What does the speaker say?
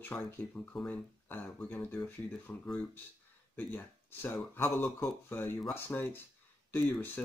Try and keep them coming. We're going to do a few different groups. But yeah, so have a look up for your Ratsnakes, do your research.